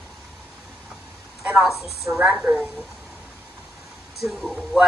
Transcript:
And also surrendering to what